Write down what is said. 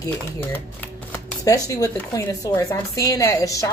Getting here, especially with the Queen of Swords. I'm seeing that as